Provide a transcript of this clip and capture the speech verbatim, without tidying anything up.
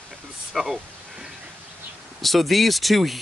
So, so these two